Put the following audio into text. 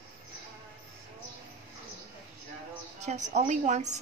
Just only one.